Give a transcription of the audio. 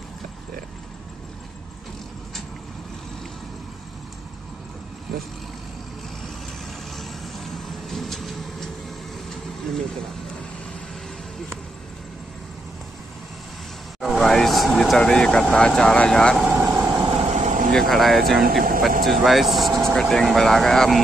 तो गाइस ये चल रही है करता 4000। ये खड़ा है HMT 2522, इसका टैंक भरा गया।